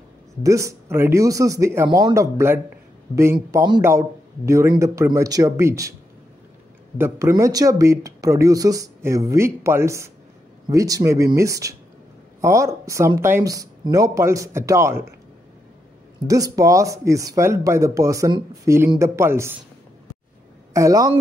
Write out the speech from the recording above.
This reduces the amount of blood being pumped out during the premature beat. The premature beat produces a weak pulse which may be missed or sometimes no pulse at all. This pause is felt by the person feeling the pulse. Along